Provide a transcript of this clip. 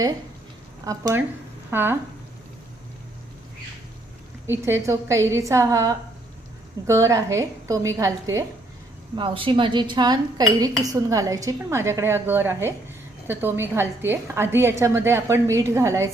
आपण हा इथे जो कैरीचा हा गर आहे तो मी घालते. मावशी माझी छान कैरी किसून घालायची, पण माझ्याकडे हा गर आहे तर तो मी घालते. आधी याच्यामध्ये आपण मीठ घालायचं.